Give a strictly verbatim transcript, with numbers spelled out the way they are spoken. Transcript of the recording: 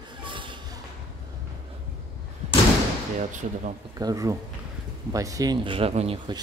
Я отсюда вам покажу бассейн. В жару не хочется.